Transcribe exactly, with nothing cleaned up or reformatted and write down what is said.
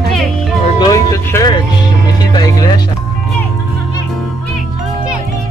We're going to church. Bisita Iglesia.